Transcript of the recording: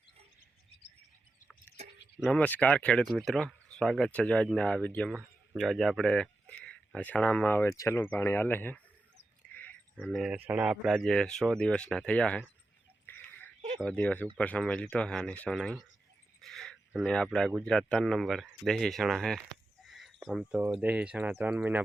નમસ્કાર ખેડૂત મિત્રો, સ્વાગત છે જો આજના આ વિડીયોમાં. જો આજે આપણે આ છણામાં હવે છેલ્લું પાણી હાલે છે અને છણા આપણે આજે 100 દિવસના થયા છે. 100 દિવસ ઉપર સમય લીધો છે આની સોનાઈ. અને આપણે આ ગુજરાત 3 નંબર દેહી છણા છે. આમ તો દેહી છણા 3 મહિના.